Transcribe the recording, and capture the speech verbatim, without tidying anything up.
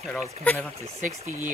Turtles can live up to sixty years.